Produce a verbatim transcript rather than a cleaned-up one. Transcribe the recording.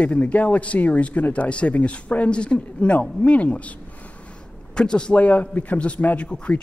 the galaxy, or he's gonna die saving his friends. He's gonna, no, meaningless. Princess Leia becomes this magical creature.